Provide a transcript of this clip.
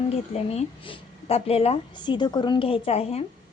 घेतले मी. आता आपल्याला सीधं करून घ्यायचं आहे.